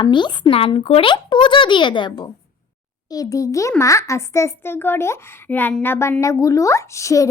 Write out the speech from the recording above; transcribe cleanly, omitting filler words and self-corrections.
আমি স্নান করে পুজো দিয়ে দেব। এদিকে মা আস্তে আস্তে করে রান্না বান্নাগুলো সেরে।